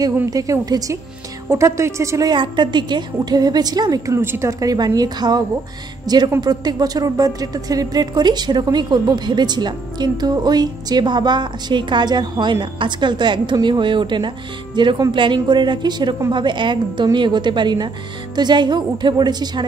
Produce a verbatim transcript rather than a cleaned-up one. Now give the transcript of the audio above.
ঘুম থেকে উঠেছি। ওঠার তো ইচ্ছে ছিল এই আটটার দিকে উঠে ভেবেছিলাম একটু লুচি তরকারি বানিয়ে খাওয়াবো, যেরকম প্রত্যেক বছর ওর বার্থডেটা সেলিব্রেট করি সেরকমই করবো ভেবেছিলাম, কিন্তু ওই যে ভাবা সেই কাজ আর হয় না, আজকাল তো একদমই হয়ে ওঠে না। যেরকম প্ল্যানিং করে রাখি সেরকমভাবে একদমই এগোতে পারি না। তো যাই হোক, উঠে পড়েছি সাড়ে।